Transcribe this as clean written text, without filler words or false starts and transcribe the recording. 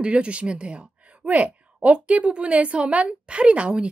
늘려주시면 돼요. 왜? 어깨 부분에서만 팔이 나오니까.